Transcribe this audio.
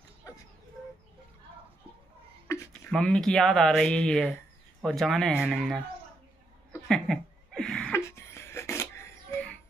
Mummy की याद आ रही है और जाने है नन्ना।